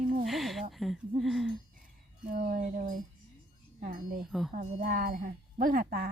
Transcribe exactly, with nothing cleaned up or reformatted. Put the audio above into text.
มีหมู่ได้เหรอ โดยโดย หาเด้หาเวลาเลยฮะเบิ่งหาตา